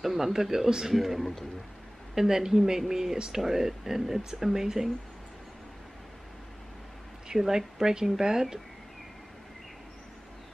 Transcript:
A month ago or something. Yeah, a month ago. And then he made me start it, and it's amazing. If you like Breaking Bad,